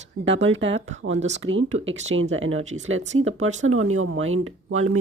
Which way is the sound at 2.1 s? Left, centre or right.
Right.